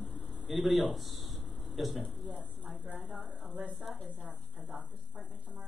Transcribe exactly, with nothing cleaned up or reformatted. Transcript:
Anybody else? Yes, ma'am. Yes, my granddaughter Alyssa is at a doctor's appointment tomorrow.